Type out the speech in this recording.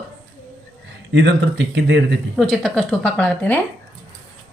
ಇದಂತೂ ತಿಕ್ಕಿದ್ದೇ ಇರ್ತೈತಿ. ರುಚಿ ತಕ್ಕಷ್ಟು ಉಪ್ಪು ಹಾಕೊಳಕತ್ತೀನಿ.